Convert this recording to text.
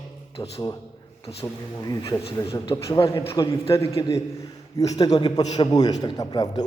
To, co mi mówili przyjaciele, że to przeważnie przychodzi wtedy, kiedy już tego nie potrzebujesz tak naprawdę.